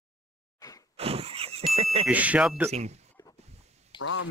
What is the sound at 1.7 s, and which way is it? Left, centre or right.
Speech, right.